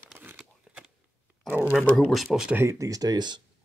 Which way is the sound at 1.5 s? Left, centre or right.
Right.